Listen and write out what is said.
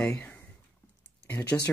It had just